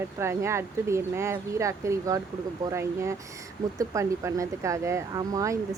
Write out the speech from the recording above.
மிரட்டுறாங்க. அடுத்தது என்ன, வீராக்கு ரிவார்டு கொடுக்க போகிறாங்க முத்துப்பாண்டி பண்ணதுக்காக. ஆமாம், இந்த